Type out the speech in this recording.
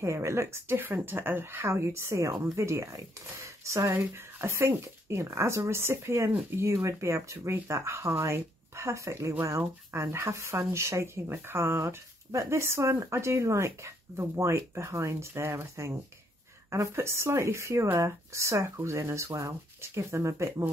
Here, it looks different to how you'd see it on video. So I think, you know, as a recipient, you would be able to read that hi perfectly well and have fun shaking the card. But this one, I do like the white behind there, I think. And I've put slightly fewer circles in as well to give them a bit more.